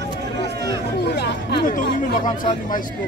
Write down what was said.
Yu no tok yumi laik kam salim ais.